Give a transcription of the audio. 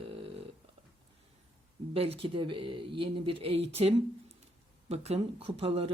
Belki de yeni bir eğitim. Bakın kupaları.